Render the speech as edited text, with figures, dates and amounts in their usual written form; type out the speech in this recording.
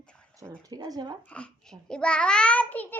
চলো ঠিক আছে এবার। বাবা, ঠিক।